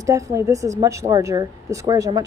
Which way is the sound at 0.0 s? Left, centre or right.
Centre.